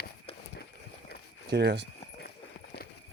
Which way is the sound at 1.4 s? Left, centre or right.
Right.